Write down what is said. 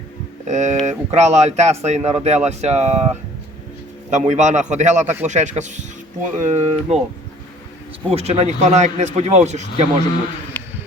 Украла Альтеса і народилася. Там у Івана ходила так лошечка, ну, спущена, ніхто навіть не сподівався, що таке може бути.